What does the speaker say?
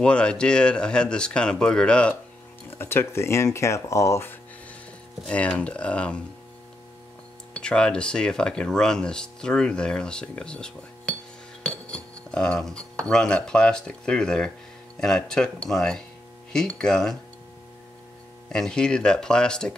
What I did, I had this kind of boogered up. I took the end cap off and tried to see if I could run this through there. Let's see, it goes this way. Run that plastic through there, and I took my heat gun and heated that plastic